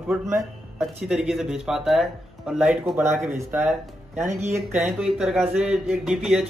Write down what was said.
Output में अच्छी तरीके से भेज पाता है और लाइट को बढ़ा के भेजता है। यानी कि एक कहें तो एक तरह से एक डीपी है।